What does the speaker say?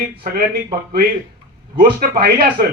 सगळ्यांनी ही गोष्ट पाहिली असेल.